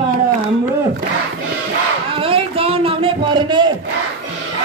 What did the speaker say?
हाम्रो जनाउनै पर्ने।